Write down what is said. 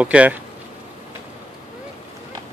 Okay.